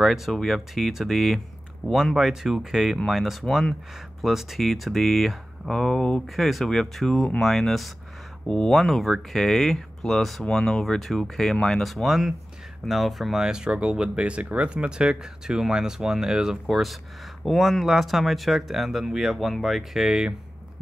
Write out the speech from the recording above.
Right, so we have t to the 1 by 2k minus 1 plus t to the, okay, so we have 2 minus 1 over k plus 1 over 2k minus 1. Now for my struggle with basic arithmetic, 2 minus 1 is of course 1 last time I checked, and then we have 1 by k.